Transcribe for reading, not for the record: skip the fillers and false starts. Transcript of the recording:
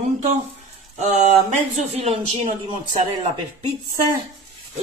Mezzo filoncino di mozzarella per pizze.